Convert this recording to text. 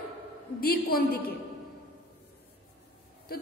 দিক কোন দিকে। তো।